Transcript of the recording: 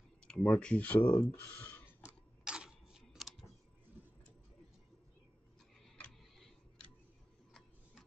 Marquis Suggs.